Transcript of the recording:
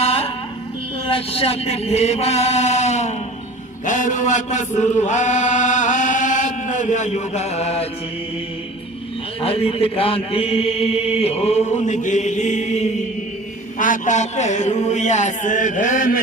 लक्षात ठेवा, करू आता सुरुवात नव्या युगाची. हरित क्रांती होऊन गेली, आता करूया सघन.